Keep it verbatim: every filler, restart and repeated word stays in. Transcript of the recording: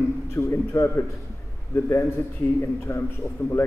To interpret the density in terms of the molecular.